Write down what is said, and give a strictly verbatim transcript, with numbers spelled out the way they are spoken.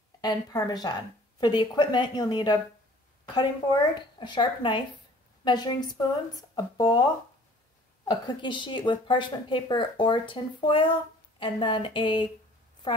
and Parmesan. For the equipment, you'll need a cutting board, a sharp knife, measuring spoons, a bowl, a cookie sheet with parchment paper or tin foil, and then a